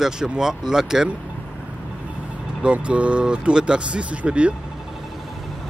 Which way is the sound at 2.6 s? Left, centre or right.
Right.